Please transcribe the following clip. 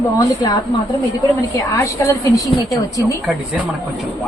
బాగుంది క్లాత్ మాత్రం. ఇది కూడా మనకి ash colour finishing అయితే వచ్చింది. ఒక్క డిజైన్ మనకు కొంచెం.